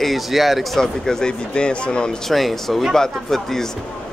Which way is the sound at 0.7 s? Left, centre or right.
Centre.